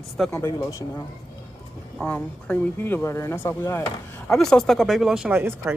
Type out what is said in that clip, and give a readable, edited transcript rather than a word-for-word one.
Stuck on baby lotion now. Creamy peanut butter, and that's all we got. I've been so stuck on baby lotion, like, it's crazy.